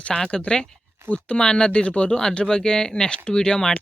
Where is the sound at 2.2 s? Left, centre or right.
Centre.